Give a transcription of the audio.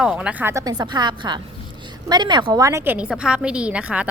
2นะคะจะเป็นสภาพค่ะ ไม่ได้หมายความว่าในเกรดนี้สภาพไม่ดีนะคะ